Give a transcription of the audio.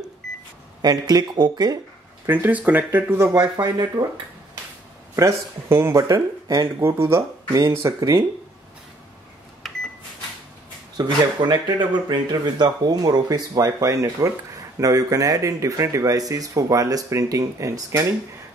And click OK. Printer is connected to the Wi-Fi network. Press home button and go to the main screen. So we have connected our printer with the home or office Wi-Fi network. Now you can add in different devices for wireless printing and scanning.